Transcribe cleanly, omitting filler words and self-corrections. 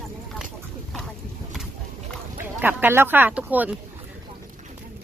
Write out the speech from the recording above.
กลับกันแล้วค่ะทุกคน